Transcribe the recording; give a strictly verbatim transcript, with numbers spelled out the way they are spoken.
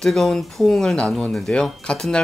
뜨거운 포옹을 나누었는데요. 같은 날.